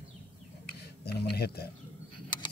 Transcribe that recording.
Then I'm going to hit that.